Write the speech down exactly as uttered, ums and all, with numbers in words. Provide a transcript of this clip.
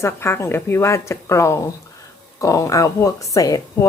สักพักเดี๋ยวพี่ว่าจะกรอง กรองเอาพวกเศษพวก